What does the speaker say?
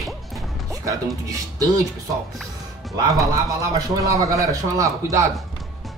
Os caras estão muito distantes, pessoal. Lava, lava, lava. Chão é lava, galera. Chão é lava. Cuidado.